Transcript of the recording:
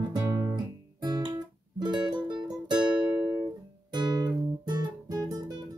(no speech)